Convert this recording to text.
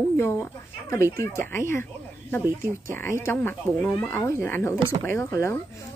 Vô nó bị tiêu chảy ha, nó bị tiêu chảy, chóng mặt, buồn nôn, mất ói, thì ảnh hưởng tới sức khỏe rất là lớn.